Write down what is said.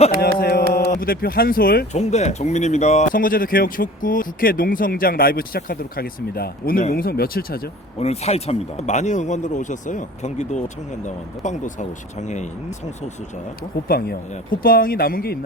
안녕하세요. 부대표 한솔 종대 종민입니다. 선거제도 개혁 촉구 국회 농성장 라이브 시작하도록 하겠습니다. 오늘 네. 농성 며칠 차죠? 오늘 4일차입니다. 많이 응원으로 오셨어요. 경기도 청년당원들, 빵도 사오시 장애인, 성소수자. 호빵이요. 예. 호빵이 남은 게 있나요?